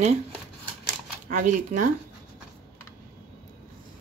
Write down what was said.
આવી રીતના.